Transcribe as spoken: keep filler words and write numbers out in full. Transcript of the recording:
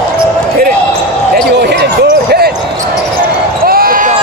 Hit it. There you go. Hit it. Good. Hit it.